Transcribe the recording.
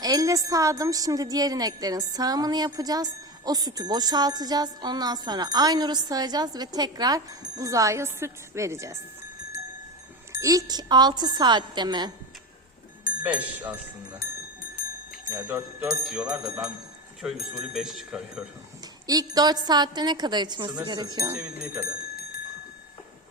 Elle sağdım. Şimdi diğer ineklerin sağımını yapacağız. O sütü boşaltacağız. Ondan sonra Aynur'u sağacağız ve tekrar buzağıya süt vereceğiz. İlk 6 saatte mi? 5 aslında. Yani 4 diyorlar da ben köy usulü 5 çıkarıyorum. İlk 4 saatte ne kadar içmesi Sınırsız, gerekiyor? İçebildiği kadar.